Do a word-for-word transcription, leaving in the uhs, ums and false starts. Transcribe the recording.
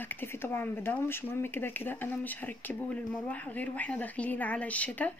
هكتفي طبعا بده، ومش مهم كده كده أنا مش هركبه للمروحه غير وإحنا داخلين على الشتاء.